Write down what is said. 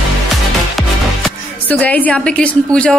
So guys यहाँ पे कृष्ण पूजा।